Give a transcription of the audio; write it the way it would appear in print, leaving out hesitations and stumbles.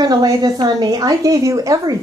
Going to lay this on me. I gave you everything.